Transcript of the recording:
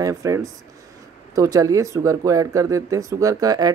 है फ्रेंड्स। तो चलिए शुगर को ऐड कर देते हैं। शुगर का ऐड।